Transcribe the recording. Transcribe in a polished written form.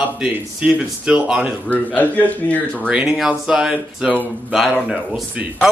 Update and see if it's still on his roof. As you guys can hear, it's raining outside, so I don't know, we'll see.